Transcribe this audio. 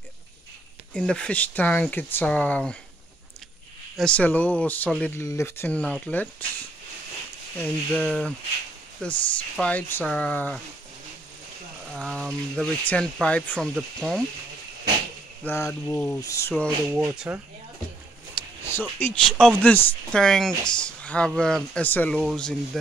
In the fish tank, it's a SLO or solid lifting outlet, and these pipes are the return pipe from the pump that will swirl the water. So each of these tanks have SLOs in them.